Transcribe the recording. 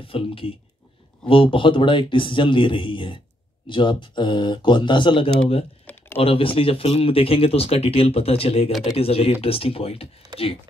Film की, वो बहुत बड़ा एक डिसीजन ले रही है, जो आप को अंदाज़ा लगा होगा और ऑब्वियसली जब फिल्म देखेंगे तो उसका डिटेल पता चलेगा। That is a very interesting point. Ji.